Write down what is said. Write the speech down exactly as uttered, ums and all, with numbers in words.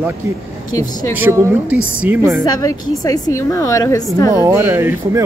Lá que, que chegou, chegou muito em cima. Precisava que saísse em uma hora o resultado Uma hora, dele. Ele falou, meu,